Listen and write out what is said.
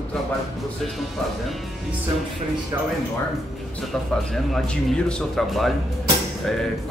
O trabalho que vocês estão fazendo, isso é um diferencial enorme que você está fazendo. Admiro o seu trabalho.